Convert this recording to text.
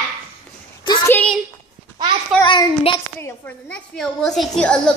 Just kidding. That's for our next video. For the next video, we'll take you a look.